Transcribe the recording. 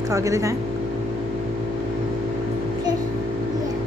खा के दिखाएं।